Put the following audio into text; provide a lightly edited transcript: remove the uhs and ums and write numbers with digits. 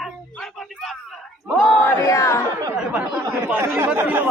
Morya.